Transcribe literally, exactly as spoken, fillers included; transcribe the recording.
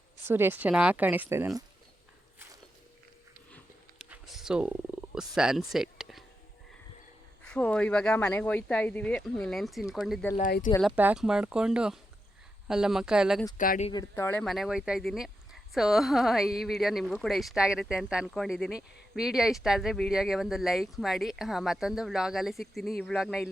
ಸೂರ್ಯ ಎಷ್ಟು ಚೆನ್ನಾಗಿ ಕಾಣಿಸ್ತಾ ಇದ್ದಾನೆ. So sunset. So ಇವಾಗ ಮನೆಗೆ ಹೋಯ್ತಾ ಇದ್ದೀವಿ. ಇನ್ನೇನು ತಿನ್ಕೊಂಡಿದ್ದೆಲ್ಲ ಆಯಿತು, ಎಲ್ಲ ಪ್ಯಾಕ್ ಮಾಡಿಕೊಂಡು ಅಲ್ಲ ಮಕ್ಕ ಎಲ್ಲ ಗಾಡಿಗೆ ಇಡ್ತಾಳೆ, ಮನೆಗೆ ಹೋಯ್ತಾ ಇದ್ದೀನಿ. ಸೊ ಈ ವಿಡಿಯೋ ನಿಮಗೂ ಕೂಡ ಇಷ್ಟ ಆಗಿರುತ್ತೆ ಅಂತ ಅಂದ್ಕೊಂಡಿದ್ದೀನಿ. ವಿಡಿಯೋ ಇಷ್ಟ ಆದರೆ ವಿಡಿಯೋಗೆ ಒಂದು ಲೈಕ್ ಮಾಡಿ. ಮತ್ತೊಂದು ವ್ಲಾಗಲ್ಲಿ ಸಿಗ್ತೀನಿ. ಈ ವ್ಲಾಗ್ನ ಇಲ್ಲಿ.